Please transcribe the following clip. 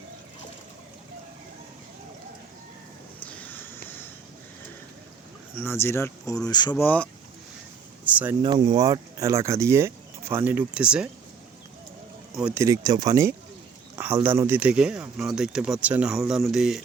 নাজিরহাট পৌরসভা ৪ নং ওয়ার্ড এলাকা দিয়ে পানি ঢুকতেছে, অতিরিক্ত পানি হালদা নদী থেকে। আপনারা দেখতে পাচ্ছেন হালদা নদী।